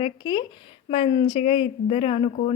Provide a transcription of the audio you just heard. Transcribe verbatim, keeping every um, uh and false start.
మంచిగా ఇద్దరు అనుకోని.